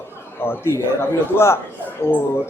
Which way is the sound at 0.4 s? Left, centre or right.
Left.